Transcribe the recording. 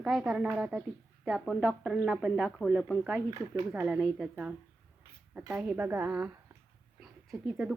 काय करणार आता? ती ते आपण डॉक्टरांना पण दाखवलं, पण काहीच उपयोग झाला नाही त्याचा. आता हे बघा, चकीचं.